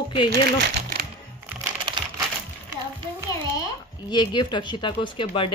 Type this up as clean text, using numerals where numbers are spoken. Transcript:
Okay ये लो, ये gift Akshita को उसके बर्थडे।